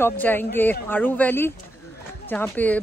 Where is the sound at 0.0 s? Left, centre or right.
Centre.